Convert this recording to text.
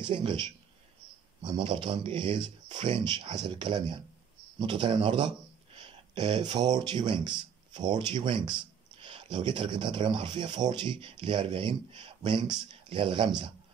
Is English. My mother tongue is French حسب الكلام يعني. نقطة تانية النهاردة 40 winks، 40 winks. لو جيت ترجمتها ترجمة حرفية، 40 اللي هي 40، winks اللي هي الغمزة.